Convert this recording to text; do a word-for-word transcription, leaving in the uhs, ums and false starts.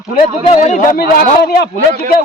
ભૂલે ચૂકે ઓની જમીન રાખવાની, આ ભૂલે ચૂકે.